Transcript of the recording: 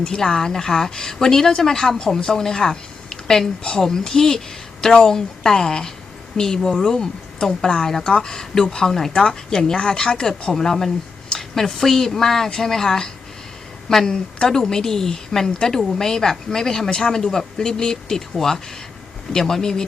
ที่ร้านนะคะ วันนี้เราจะมาทำผมทรงนึงค่ะ เป็นผมที่ตรงแต่มี volume ตรงปลายแล้วก็ดูพองหน่อยก็อย่างนี้ค่ะ ถ้าเกิดผมเรามันฟีบมากใช่ไหมคะ มันก็ดูไม่ดี มันก็ดูไม่แบบไม่เป็นธรรมชาติ มันดูแบบรีบๆติดหัว เดี๋ยวมดมีวิ